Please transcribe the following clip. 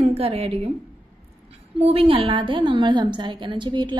നിങ്ങൾക്കറിയായിരിക്കും, moving അല്ലാതെ നമ്മൾ സംസാരിക്കുക എന്ന് വെച്ചാൽ വീട്ടിൽ.